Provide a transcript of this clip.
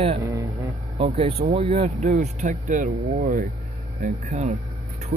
Mm-hmm. Okay, so what you have to do is take that away and kind of